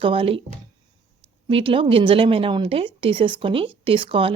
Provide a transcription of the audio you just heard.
వీటిలో గింజలు ఏమైనా ఉంటే తీసేసుకొని తీసుకోవాలి.